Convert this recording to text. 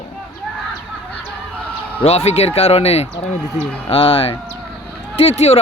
রফিকের কারণে তৃতীয়।